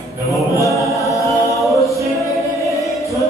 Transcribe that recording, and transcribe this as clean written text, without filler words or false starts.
Não há.